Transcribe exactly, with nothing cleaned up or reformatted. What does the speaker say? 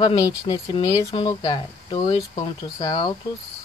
Novamente nesse mesmo lugar, dois pontos altos.